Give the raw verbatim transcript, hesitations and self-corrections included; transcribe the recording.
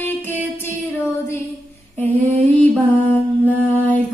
কে চিরদিন এই বাংলায়।